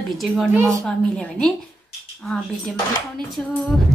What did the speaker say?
Video गर्नु मौका मिल्यो भने भिडियोमा देखाउने छु।